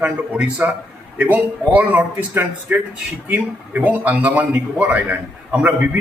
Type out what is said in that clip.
ওড়িশা এবং all north eastern state, Sikkim এবং Andaman Nicobar island. আমরা বিভিন্ন।